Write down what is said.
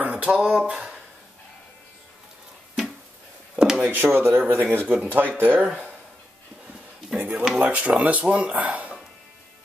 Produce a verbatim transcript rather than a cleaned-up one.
On the top. Gotta make sure that everything is good and tight there. Maybe a little extra on this one.